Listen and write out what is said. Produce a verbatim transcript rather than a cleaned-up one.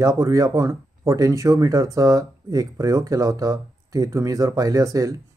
यापूर्वी आपण पोटेन्शिओमीटरचा एक प्रयोग केला होता, ते तुम्ही जर पाहिले असेल.